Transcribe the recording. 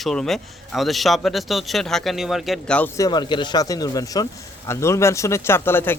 শোরুমে। আমাদের শপ অ্যাড্রেসটা হচ্ছে ঢাকা নিউ মার্কেট, গাউসিয়া মার্কেটের সাথে নূর ম্যানশন। আর নূর ম্যানশনের চারতলায় থাকবে।